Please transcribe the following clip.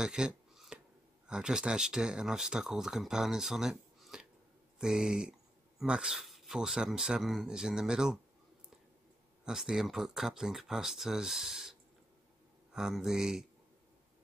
Circuit. I've just etched it and I've stuck all the components on it. The MAX477 is in the middle. That's the input coupling capacitors and the